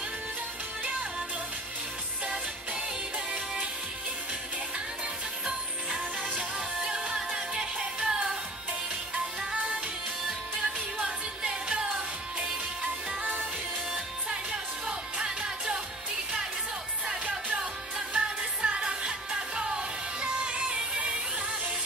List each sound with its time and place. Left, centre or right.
5.5 s music: centre
9.4 s music: right
17.6 s music: right